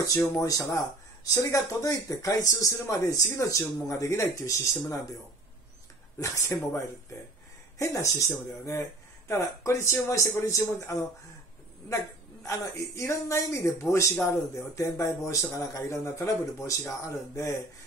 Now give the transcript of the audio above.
注文したら、それが届いて開通するまで次の注文ができないっていうシステムなんだよ。楽天モバイルって。変なシステムだよね。だから、これ注文して、これ注文、いろんな意味で防止があるんだよ。転売防止とかなんかいろんなトラブル防止があるんで、